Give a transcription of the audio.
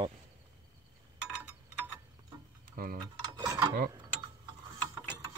Hold on. Oh.